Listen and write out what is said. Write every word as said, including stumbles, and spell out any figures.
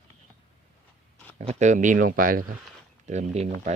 แล้วก็เติมดินลงไปเลยครับ เติมดินลงไป